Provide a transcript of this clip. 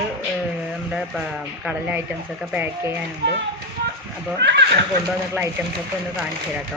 നമ്മുടെ കടല ഐറ്റംസൊക്കെ പാക്ക് ചെയ്യാനുണ്ട്. അപ്പോൾ ഞാൻ കൊണ്ടുവന്നിട്ടുള്ള ഐറ്റംസൊക്കെ ഒന്ന് കാണിച്ചു തരാം കേട്ടോ.